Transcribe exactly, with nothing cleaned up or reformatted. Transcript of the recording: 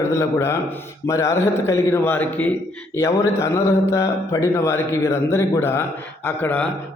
కూడా మరి అర్హత కలిగిన వారికి, ఎవరైతే అనర్హత పడిన వారికి, వీరందరికీ కూడా అక్కడ.